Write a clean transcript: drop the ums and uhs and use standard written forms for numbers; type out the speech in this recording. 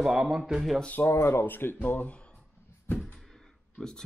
Varmere end det her, så er der jo sket noget. Hvis